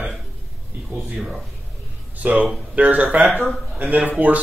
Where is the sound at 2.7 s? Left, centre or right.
Right.